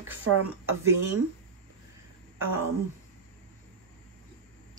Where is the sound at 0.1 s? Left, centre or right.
Right.